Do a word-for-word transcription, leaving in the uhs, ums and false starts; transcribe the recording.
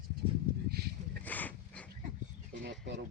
У нас пару.